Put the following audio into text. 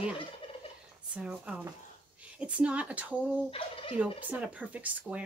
So it's not a total, you know, it's not a perfect square.